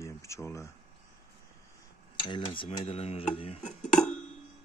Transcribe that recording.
Pichoqlar aylansa maydalanaveradi-yu.